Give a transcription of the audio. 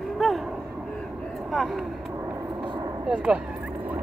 Let's go.